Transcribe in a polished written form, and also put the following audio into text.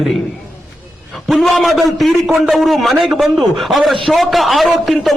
ಪುಲ್ವಾಮಾದಲ್ಲಿ ತೀರಿಕೊಂಡವರು ಮನೆಗೆ ಬಂದು ಅವರ ಶೋಕ ಆರೋಕ್ಕಿಂತ.